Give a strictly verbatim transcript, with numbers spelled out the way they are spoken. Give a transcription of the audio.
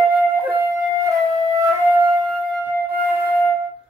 (no speech)